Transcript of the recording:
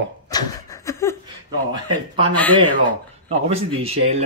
No, è il panadero. No, come si dice? Il